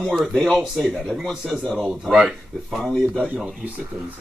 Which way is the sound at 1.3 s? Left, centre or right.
Centre.